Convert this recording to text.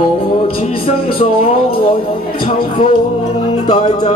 我此生所愛，秋風帶走。